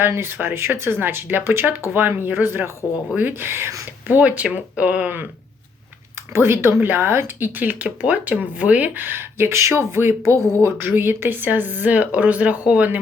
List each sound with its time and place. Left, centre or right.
0.0 s speech: right
4.0 s speech: right
6.3 s speech: right